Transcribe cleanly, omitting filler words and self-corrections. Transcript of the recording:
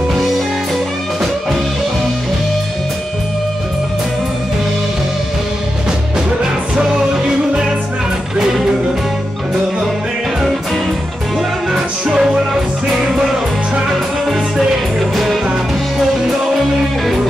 Well, I saw you last night, baby, with another man. Well, I'm not sure what I'm saying, but I'm trying to understand. Well, I hold it all in.